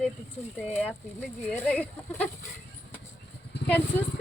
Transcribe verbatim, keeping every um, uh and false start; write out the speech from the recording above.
తెప్పించుంటే ఆ ఫీలింగ్ వేరే. కానీ చూసుకో.